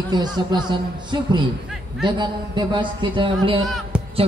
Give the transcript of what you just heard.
Kesebelasan Supri dengan bebas kita melihat.